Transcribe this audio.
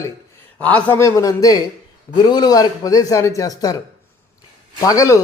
ఆ సమయమునందే గురువులు వారికి ఉపదేశాన్ని చేస్తారు. పగలు.